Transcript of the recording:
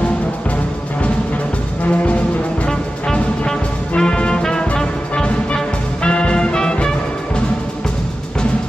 (no speech)